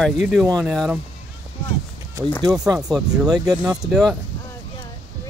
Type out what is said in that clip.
All right, you do one, Adam. What? Well, you do a front flip. Is your leg good enough to do it? Yeah.